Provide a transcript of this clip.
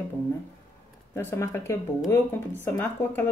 É bom, né? Então, essa marca aqui é boa. Eu compro dessa marca ou aquela.